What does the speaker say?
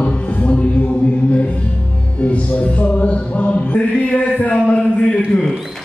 One day you will make it. Sevgiyle selamlarımızı iletiyoruz.